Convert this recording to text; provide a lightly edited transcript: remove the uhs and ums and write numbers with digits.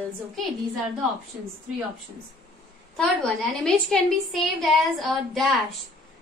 Okay, these are the options, three options. Third one, an image can be saved as a dash.